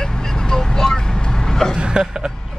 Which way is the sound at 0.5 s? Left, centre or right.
Centre.